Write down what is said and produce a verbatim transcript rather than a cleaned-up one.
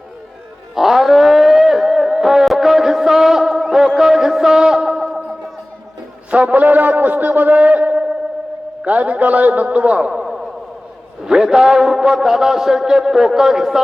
अरे पोकळ घिस्सा, पोकळ घिस्सा. संपलेल्या कुस्तीमध्ये काय निकाल आहे नंदुबार? वेता उर्फ दादा शेळके, पोकळ घिस्सा.